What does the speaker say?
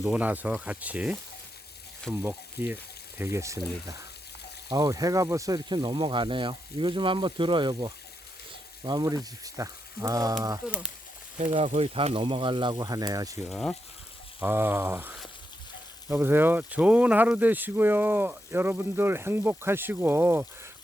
논아서 같이 좀 먹기 되겠습니다. 아우, 해가 벌써 이렇게 넘어가네요. 이거 좀 한번 들어, 여보. 마무리 집시다. 아, 해가 거의 다 넘어가려고 하네요, 지금. 아, 여보세요. 좋은 하루 되시고요. 여러분들 행복하시고.